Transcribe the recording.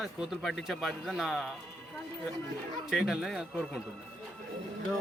కోతులు పట్టించే బాధ్యత నా చేయగలని కోరుకుంటున్నాను.